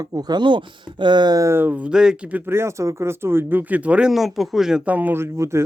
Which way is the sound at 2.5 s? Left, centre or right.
Right.